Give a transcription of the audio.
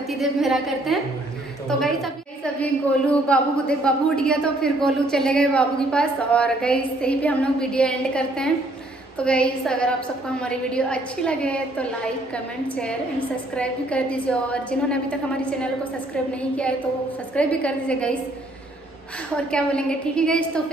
पतिदेव मेरा करते हैं। तो गाइस अभी गोलू बाबू को देख, बाबू उठ गया तो फिर गोलू चले गए बाबू के पास। और गाइस यहीं पे हम लोग वीडियो एंड करते हैं। तो गाइस अगर आप सबको हमारी वीडियो अच्छी लगे तो like, comment, share and subscribe भी कर दीजिए। और जिन्होंने अभी तक हमारे चैनल को सब्सक्राइब नहीं किया है तो सब्सक्राइब भी कर दीजिए गाइस। और क्या बोलेंगे, ठीक है गाइस। तो।